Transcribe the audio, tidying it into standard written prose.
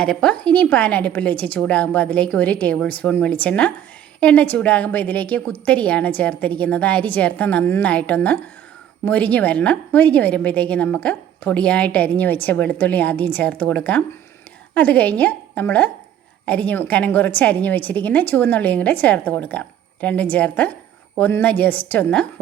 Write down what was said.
അരപ്പ്. ഇനി പാൻ അടുപ്പിൽ വെച്ച് ചൂടാകുമ്പോൾ അതിലേക്ക് 1 ടേബിൾ സ്പൂൺ വെളിച്ചെണ്ണ. എണ്ണ ചൂടാകുമ്പോൾ ഇതിലേക്ക് കുത്തരിയാണ് ചേർത്തിരിക്കുന്നത്. അരി ചേർത്ത് നന്നായിട്ടൊന്ന് മൊരിഞ്ഞ് വരണം. മൊരിഞ്ഞ് വരുമ്പോഴത്തേക്ക് നമുക്ക് പൊടിയായിട്ട് അരിഞ്ഞ് വെച്ച വെളുത്തുള്ളി ആദ്യം ചേർത്ത് കൊടുക്കാം. അത് കഴിഞ്ഞ് നമ്മൾ കനം കുറച്ച് അരിഞ്ഞ് വെച്ചിരിക്കുന്ന ചുവന്നുള്ളിയും കൂടെ ചേർത്ത് കൊടുക്കാം. രണ്ടും ചേർത്ത് ഒന്ന് ജസ്റ്റ് ഒന്ന്